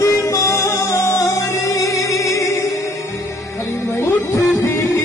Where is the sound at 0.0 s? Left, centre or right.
Left.